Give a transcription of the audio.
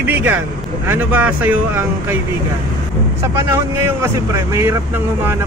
Kaibigan, ano ba sa'yo ang kaibigan? Sa panahon ngayon kasi pre, mahirap nang humanap.